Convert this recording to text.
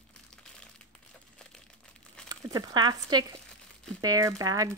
It's a plastic bear bag.